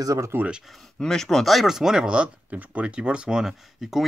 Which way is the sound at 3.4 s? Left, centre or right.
Centre.